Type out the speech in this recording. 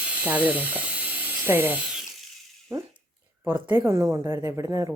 രാവിലെ നോക്കാം. ഇഷ്ടമായില്ലേ? പുറത്തേക്കൊന്നും കൊണ്ടുവരരുത്. എവിടുന്ന്?